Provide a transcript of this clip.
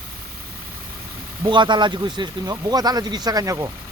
뭐가 달라지고 있어요, 지금요? 뭐가 달라지기 시작했냐고?